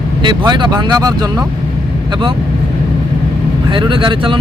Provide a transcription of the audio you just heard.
এই ভয়টা ভাঙাবার জন্য এবং হাই রোডে গাড়ি চালানো।